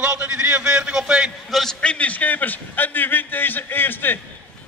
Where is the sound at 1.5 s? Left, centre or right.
Centre.